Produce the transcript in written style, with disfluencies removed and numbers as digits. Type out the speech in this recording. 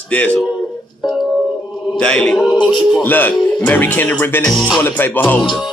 Dizzle. Daily. Look, Mary Kinder invented the toilet paper holder.